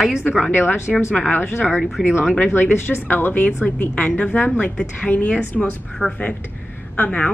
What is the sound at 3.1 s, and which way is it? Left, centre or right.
Speech, left.